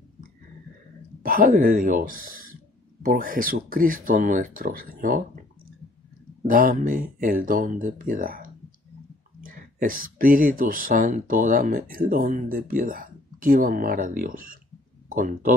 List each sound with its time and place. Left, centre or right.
1.2 s speech: right
6.4 s speech: right